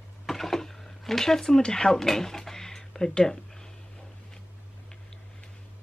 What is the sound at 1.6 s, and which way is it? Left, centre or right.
Speech, centre.